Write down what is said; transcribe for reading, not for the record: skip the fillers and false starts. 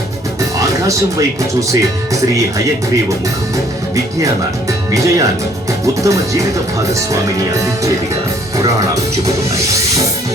ఆకాశం వైపు చూసే శ్రీ హయగ్రీవ ముఖం విజ్ఞానాన్ని, విజయాన్ని, ఉత్తమ జీవిత భాగస్వామిని అందించేదిగా పురాణాలు చెబుతున్నాయి.